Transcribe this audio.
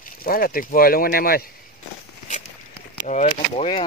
Quá là tuyệt vời luôn anh em ơi. Trời ơi, con bổi.